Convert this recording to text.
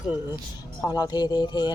คือพอเราเทเทเท